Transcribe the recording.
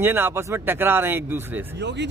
Engine आपस में टकरा रहे हैं एक दूसरे से। योगी।